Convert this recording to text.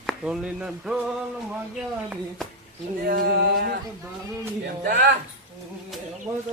ઢોલીના ઢોલ વાગ્યા રે. એમતા.